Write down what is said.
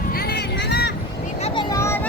นั่นเห็นไหมล่ะบีบแล้วเป็นรอยไหม